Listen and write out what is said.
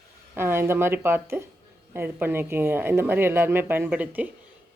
இந்த மாதிரி பார்த்து இது பண்ணிக்கிங்க. இந்த மாதிரி எல்லாருமே பயன்படுத்தி.